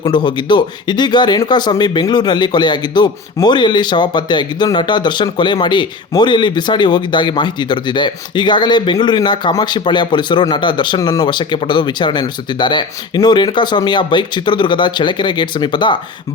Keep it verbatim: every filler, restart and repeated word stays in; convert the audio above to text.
ಹೋಗಿದ್ದು, ಇದೀಗ ರೇಣುಕಾಸ್ವಾಮಿ ಬೆಂಗಳೂರಿನಲ್ಲಿ ಕೊಲೆಯಾಗಿದ್ದು, ಮೋರಿಯಲ್ಲಿ ಶವ ಪತ್ತೆಯಾಗಿದ್ದು, ನಟ ದರ್ಶನ್ ಕೊಲೆ ಮಾಡಿ ಮೋರಿಯಲ್ಲಿ ಬಿಸಾಡಿ ಹೋಗಿದ್ದಾಗಿ ಮಾಹಿತಿ ದೊರೆತಿದೆ. ಈಗಾಗಲೇ ಬೆಂಗಳೂರಿನ ಕಾಮಾಕ್ಷಿಪಾಳ್ಯ ಪೊಲೀಸರು ನಟ ದರ್ಶನ್ ಅನ್ನು ವಶಕ್ಕೆ ಪಡೆದು ವಿಚಾರಣೆ ನಡೆಸುತ್ತಿದ್ದಾರೆ. ಇನ್ನು ರೇಣುಕಾಸ್ವಾಮಿಯ ಬೈಕ್ ಚಿತ್ರದುರ್ಗದ ಚಳ್ಳಕೆರೆ ಗೇಟ್ ಸಮೀಪದ.